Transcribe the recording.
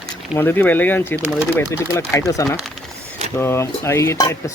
তোমাদের দিদি ভাই লেগে আনছি, তোমাদের দিদি ভাই তো এটি খাইতেছে না। তো এই একটা।